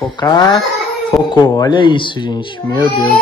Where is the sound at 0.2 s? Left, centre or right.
Centre.